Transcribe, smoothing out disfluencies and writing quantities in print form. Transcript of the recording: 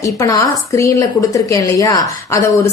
இப்ப நான் ஸ்கிரீன்ல கொடுத்திருக்கேன் இல்லையா, அதை ஒரு